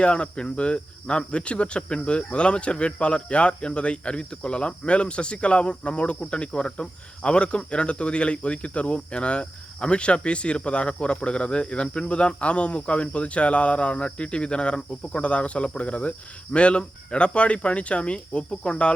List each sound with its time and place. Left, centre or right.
0.0 s cricket: centre